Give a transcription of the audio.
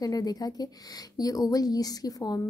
अंदर देखा कि ये ओवल यीस्ट की फॉर्म।